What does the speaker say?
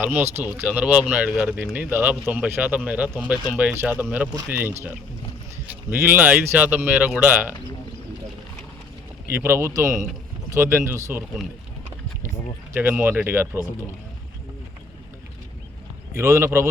Almost Chandrababu Naidu గారు దీన్ని దాదాపు 90% మేర, 90-95% మేర పూర్తి చేయించినారు. మిగిలిన 5% మేర కూడా ఈ ప్రభుత్వం చోద్యం చూస్తూ ఊరుకుంది, జగన్మోహన్ రెడ్డి గారి ప్రభుత్వం. ఈ రోజున ప్రభుత్వం.